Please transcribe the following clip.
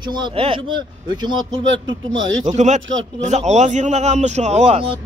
Hukumat ishimi? Hukumat pul berib turibdimi? Hech kim Hukumat chiqarib turgani biz ovoz yig'naganmiz shunga, ovoz. Hukumat.